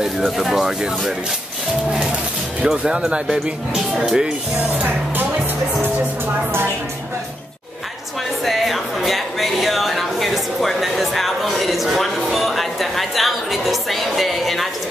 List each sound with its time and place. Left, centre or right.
0.4 s speech: centre
2.6 s speech: centre
4.6 s music: right
8.5 s music: centre